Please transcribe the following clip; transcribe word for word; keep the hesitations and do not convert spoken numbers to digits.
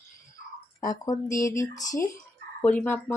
এখন দিয়ে দিচ্ছি পরিমাপ।